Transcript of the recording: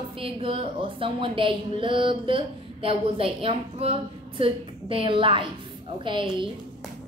Figure or someone that you loved that was an emperor took their life, okay?